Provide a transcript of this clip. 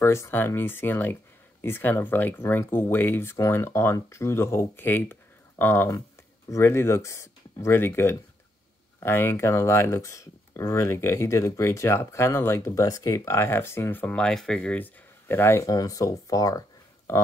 First time me seeing like these kind of like wrinkle waves going on through the whole cape. Really looks really good. I ain't gonna lie, looks really good. He did a great job. Kind of like the best cape I have seen from my figures that I own so far.